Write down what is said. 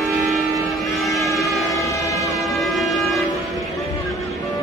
(no speech)